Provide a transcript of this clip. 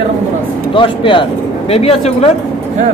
মতন আছে। 10 pair. Baby আছে ওগুলোর? হ্যাঁ।